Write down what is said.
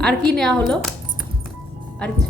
আর কি নেওয়া হলো? আর কিছু?